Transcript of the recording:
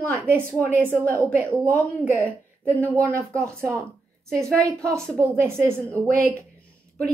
Like this one is a little bit longer than the one I've got on. So it's very possible this isn't the wig. But